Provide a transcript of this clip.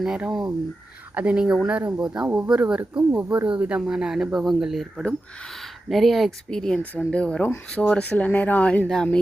நேரம் அதை நீங்கள் உணரும் போது தான் ஒவ்வொருவருக்கும் ஒவ்வொரு விதமான அனுபவங்கள் ஏற்படும், நிறைய எக்ஸ்பீரியன்ஸ் வந்து வரும். ஸோ ஒரு சில நேரம் ஆழ்ந்த அமைதி.